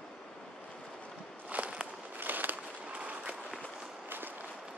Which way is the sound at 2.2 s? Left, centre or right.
Right.